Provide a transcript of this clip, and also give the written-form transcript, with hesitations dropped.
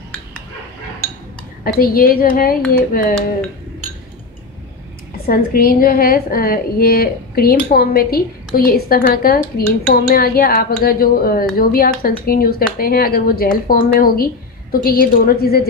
अच्छा, ये जो है ये सनस्क्रीन जो है ये क्रीम फॉर्म में थी, तो ये इस तरह का क्रीम फॉर्म में आ गया। आप अगर जो भी आप सनस्क्रीन यूज़ करते हैं, अगर वो जेल फॉर्म में होगी तो कि ये दोनों चीज़ें।